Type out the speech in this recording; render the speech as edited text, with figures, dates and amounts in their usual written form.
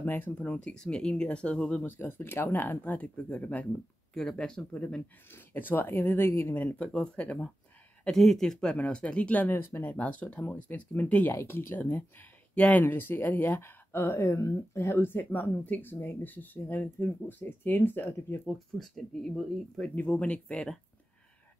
Opmærksom på nogle ting, som jeg egentlig også havde håbet måske også ville gavne andre, at det blev gjort opmærksom på det, men jeg tror, jeg ved ikke egentlig, hvordan folk opfatter mig. At det bør man også være ligeglad med, hvis man er et meget sundt harmonisk menneske, men det er jeg ikke ligeglad med. Jeg analyserer det, ja, og jeg har udtalt mig om nogle ting, som jeg egentlig synes er en rigtig god sags tjeneste, og det bliver brugt fuldstændig imod en på et niveau, man ikke fatter.